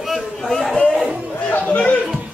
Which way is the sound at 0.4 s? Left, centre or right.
Centre.